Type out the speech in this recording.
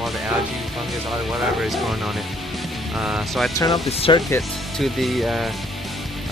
All the algae, fungus, all whatever is growing on it. So I turn off the circuit to the